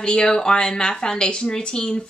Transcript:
Video on my foundation routine.